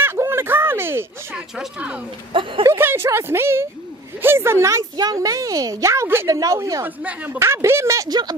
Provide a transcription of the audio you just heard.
Not going to college. I can't trust you no more. You can't trust me. He's a nice young man. Y'all get to know him. Met him before. I been met.